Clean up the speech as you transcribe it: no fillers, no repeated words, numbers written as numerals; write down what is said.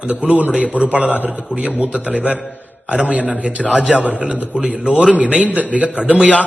அந்த குழுவினுடைய பொறுப்பாளராக இருக்கக்கூடிய மூத்த தலைவர் அருமை அண்ணன் ஹெச் ராஜா அவர்கள், அந்த குழு எல்லோரும் இணைந்து மிக கடுமையாக.